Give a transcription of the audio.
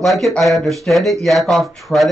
Like it, I understand it. Yakov, try